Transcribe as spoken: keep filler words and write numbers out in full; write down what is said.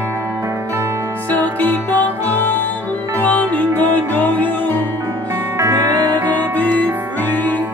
So keep on running, I know you'll never be free.